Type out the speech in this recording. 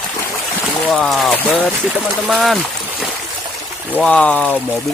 Wow, bersih teman-teman. Wow, mobil.